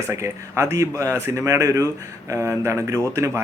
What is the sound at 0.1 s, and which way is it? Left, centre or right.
A man's voice, right.